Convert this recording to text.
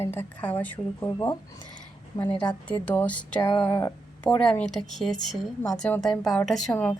এটা খাওয়া শুরু করব। মানে রাত্রি 10টার পরে আমি এটা খেয়েছি, মাঝে মধ্যে আমি 12টার সময়।